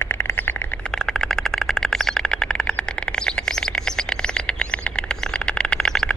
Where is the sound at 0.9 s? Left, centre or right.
Centre.